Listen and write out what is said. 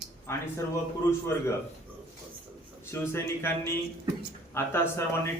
आणि सर्व पुरुष वर्ग शिवसैनिकांनी आता सर्वांनी.